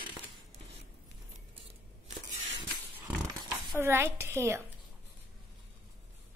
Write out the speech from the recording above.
Right here.